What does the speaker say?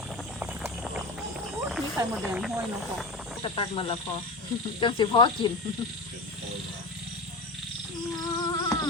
มีไข่มดแดงห้อยเนาะพอกระตักมันละพอ จังสิพอกิน เต็มโพย